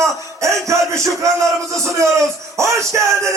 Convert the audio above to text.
En kalbi şükranlarımızı sunuyoruz. Hoş geldiniz.